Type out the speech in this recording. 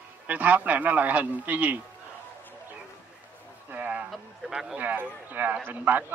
Cái tháp này nó là hình cái gì? Dạ, dạ, dạ, hình bát.